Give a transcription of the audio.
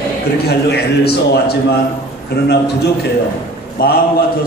그렇게 하려고 애를 써왔지만 그러나 부족해요. 마음 같아서.